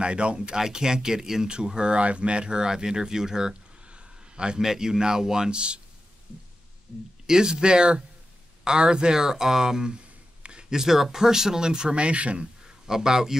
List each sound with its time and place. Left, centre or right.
0.0 s speech: right
0.6 s speech: centre
1.8 s speech: right
3.8 s a sound: right
4.6 s speech: centre
7.2 s speech: right
9.2 s speech: centre
10.4 s a sound: right
10.7 s speech: centre
11.9 s speech: right
12.6 s a man's voice: centre